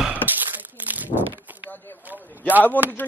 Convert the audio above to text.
I can't even drink some goddamn holiday. Yeah, I want to drink.